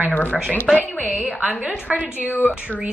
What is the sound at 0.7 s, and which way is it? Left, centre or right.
A woman's voice, right.